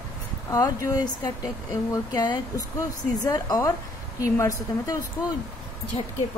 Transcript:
और जो इसका वो क्या है, उसको सीजर और ट्रीमर्स होता है, मतलब उसको झटके।